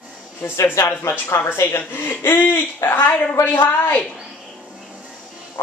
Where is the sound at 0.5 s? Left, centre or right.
Left.